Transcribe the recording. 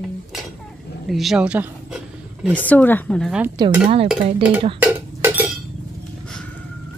Lử rau ra, lử su ra mà nó gắn tiểu nhá lại phải đây rồi.